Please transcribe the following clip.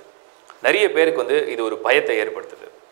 நிறைய பேருக்கு வந்து இது ஒரு பயத்தை ஏற்படுத்துது.